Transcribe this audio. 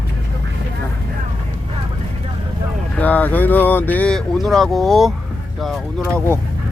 자, 저희는 내일 오늘하고, 자, 오늘하고.